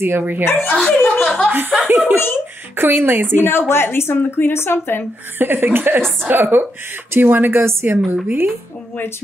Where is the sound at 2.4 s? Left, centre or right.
Right.